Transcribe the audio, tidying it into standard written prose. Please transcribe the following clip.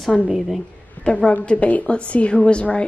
Sunbathing. The rug debate. Let's see who was right.